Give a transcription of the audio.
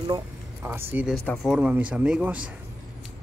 Así de esta forma, mis amigos.